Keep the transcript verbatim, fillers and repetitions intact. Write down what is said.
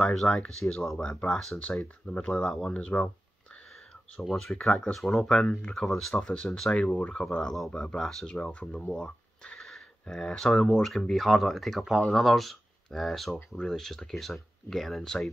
Drives that, you can see there's a little bit of brass inside the middle of that one as well. So once we crack this one open, recover the stuff that's inside, we'll recover that little bit of brass as well from the motor. Uh, some of the motors can be harder to take apart than others, uh, so really it's just a case of getting inside.